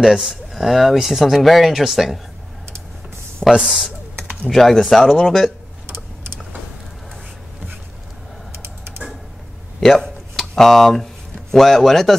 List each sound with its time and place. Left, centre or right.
0.0 s speech: centre
3.5 s speech: centre
4.5 s speech: centre
8.5 s typing: right
9.8 s a sound: centre
10.5 s speech: centre